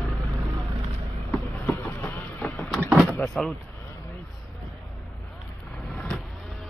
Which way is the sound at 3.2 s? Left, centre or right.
Centre.